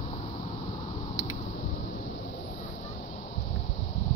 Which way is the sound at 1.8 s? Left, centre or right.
Left.